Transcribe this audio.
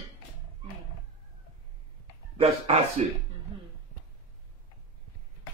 That's acid.